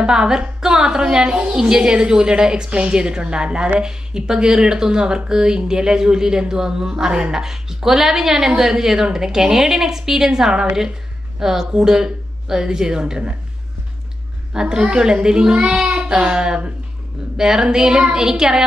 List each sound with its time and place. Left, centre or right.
0.0 s a woman's voice: right
1.6 s a woman's voice: right
7.3 s a woman's voice: centre
14.5 s a woman's voice: right